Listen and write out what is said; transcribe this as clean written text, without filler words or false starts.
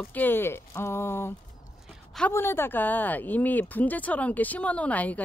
개 화분에다가 이미 분재처럼 이렇게 심어놓은 아이가.